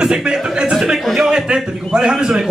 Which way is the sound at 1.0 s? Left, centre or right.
Centre.